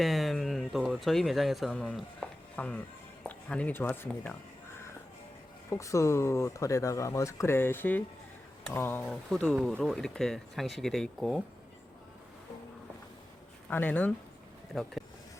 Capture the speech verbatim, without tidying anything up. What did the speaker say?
도 저희 매장에서는 참 반응이 좋았습니다. 폭스 털에다가 muskrat이 어, 후드로 이렇게 장식이 돼 있고 안에는 이렇게.